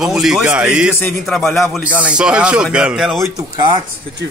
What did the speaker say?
Vamos ligar aí. 2, 3 dias sem vir trabalhar, vou ligar lá em casa, jogando. Na minha tela 8K, se eu tiver.